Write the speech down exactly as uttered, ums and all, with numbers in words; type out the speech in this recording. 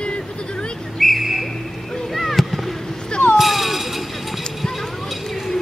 Le poteau de Loïc.